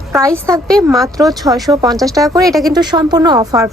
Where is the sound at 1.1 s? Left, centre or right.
Centre.